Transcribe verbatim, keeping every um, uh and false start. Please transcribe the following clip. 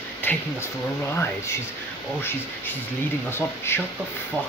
taking us for a ride. She's, oh, she's, she's leading us on. Shut the fuck.